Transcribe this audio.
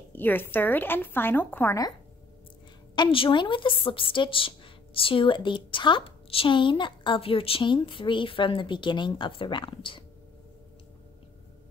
Your third and final corner and join with a slip stitch to the top chain of your chain 3 from the beginning of the round.